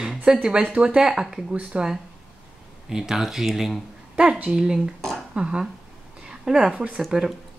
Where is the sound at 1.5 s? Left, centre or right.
Right.